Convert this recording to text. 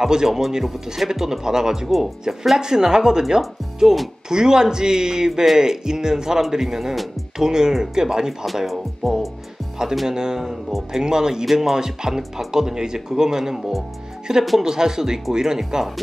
아버지 어머니로부터 세뱃돈을 받아가지고 이제 flexing을 하거든요. 좀 부유한 집에 있는 사람들이면은 돈을 꽤 많이 받아요. 뭐 받으면은 뭐 100만 원, 200만 원씩 받거든요. 이제 그거면은 뭐 휴대폰도 살 수도 있고 이러니까.